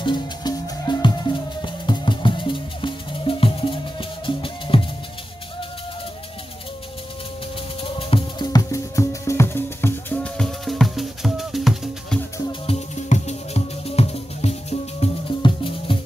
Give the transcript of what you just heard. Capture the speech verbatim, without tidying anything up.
(no speech)